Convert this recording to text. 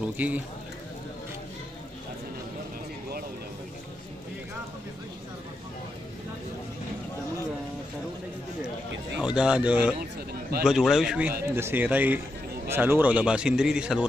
کیږي. او دا د دوه جوړې شوې، د سیرای څلور او د باسین درې دي، څلور.